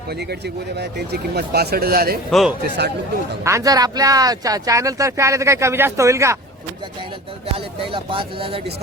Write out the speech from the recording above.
पलीकडचे गोरे bye, त्यांची किंमत 65,000 आहे. ते 60 लोक देऊन टाकू. आणि जर आपल्या चॅनल तर्फे आले तर काही कमी जास्त होईल का? तुमच्या चॅनल तर्फे आले, त्याला 5,000 डिस्काउंट.